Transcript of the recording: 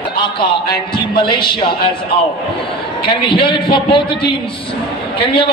Aka and Team Malaysia as Ao. Can we hear it for both the teams? Can we have